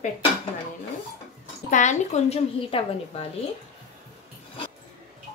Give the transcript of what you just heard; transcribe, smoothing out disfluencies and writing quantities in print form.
పెట్టుకుంటున్నాను నేను. ప్యాన్ని కొంచెం హీట్ అవ్వనివ్వాలి.